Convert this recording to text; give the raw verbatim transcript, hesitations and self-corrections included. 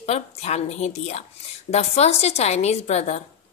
पर ध्यान नहीं दिया। The first Chinese brother.